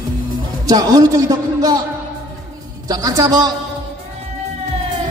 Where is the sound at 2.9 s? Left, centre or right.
Centre.